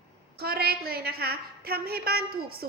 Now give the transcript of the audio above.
ข้อแรกเลยนะคะทำให้บ้านถูกสุ